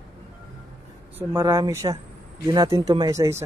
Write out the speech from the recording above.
So marami siya. Hindi natin ito maisa-isa.